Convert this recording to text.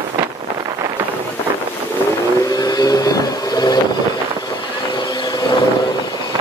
(no speech)